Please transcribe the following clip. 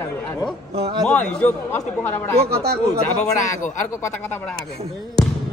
म हिजो अस्ति पोखराबाट आएको, झापाबाट आएको, अर्को कता कताबाट आएको।